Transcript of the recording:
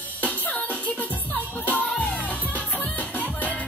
Trying to keep it just like before.